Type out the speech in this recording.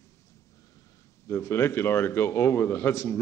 The funicular to go over the Hudson